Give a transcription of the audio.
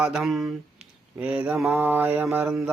வேதமாயமர்ந்த.